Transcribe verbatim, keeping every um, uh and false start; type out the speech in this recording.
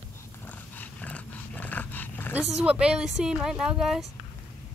This is what Bailey's seeing right now, guys.